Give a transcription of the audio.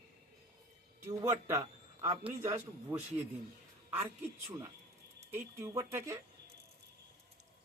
টিউবারটা আপনি জাস্ট বসিয়ে দিন, আর কিচ্ছু না। এই টিউবারটাকে।